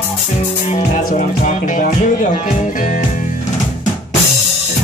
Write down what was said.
That's what I'm talking about. Here we go.